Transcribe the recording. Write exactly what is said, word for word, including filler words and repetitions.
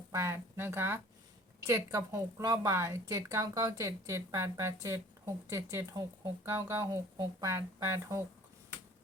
แปดนะคะ เจ็ดกับหกรอบบ่ายเจ็ดเก้าเก้าเจ็ด เจ็ดแปดแปดเจ็ด หกเจ็ดเจ็ดหก หกเก้าเก้าหก หกแปดแปดหก